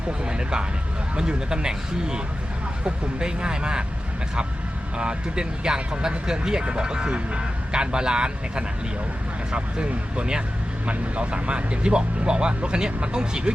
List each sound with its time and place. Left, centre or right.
0.3 s speech: right
4.9 s speech: right